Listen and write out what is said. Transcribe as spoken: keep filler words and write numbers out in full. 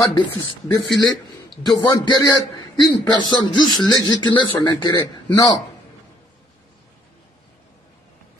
Défiler devant, derrière une personne, juste légitimer son intérêt. Non.